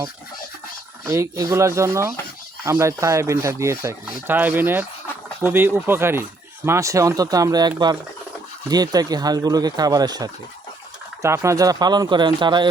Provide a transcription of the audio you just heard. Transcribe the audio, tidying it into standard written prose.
এগুলোর জন্য আমরা এই থায়াবিনটা দিয়ে থাকি। এই থায়াবিনের খুবই উপকারী। মাসে অন্তত আমরা একবার দিয়ে থাকি হাঁসগুলোকে খাবারের সাথে। তা আপনারা যারা পালন করেন তারা।